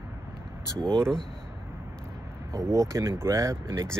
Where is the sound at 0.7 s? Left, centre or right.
Centre.